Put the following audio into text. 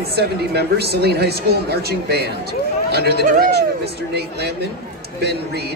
70 members, Saline High School Marching Band. Under the direction of Mr. Nate Lampman, Ben Reed,